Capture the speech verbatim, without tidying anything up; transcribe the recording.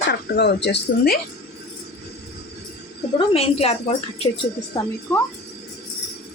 కరెక్ట్గా వచ్చేస్తుంది. ఇప్పుడు మెయిన్ క్లాత్ కూడా కట్ చేసి చూపిస్తాను మీకు.